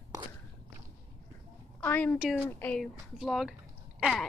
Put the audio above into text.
I am doing a vlog at